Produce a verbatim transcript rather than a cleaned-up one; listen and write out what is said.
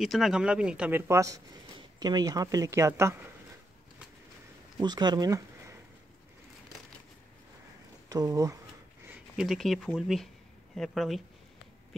इतना गमला भी नहीं था मेरे पास कि मैं यहाँ पे लेके आता उस घर में ना। तो ये देखिए, ये फूल भी है पड़ा हुई।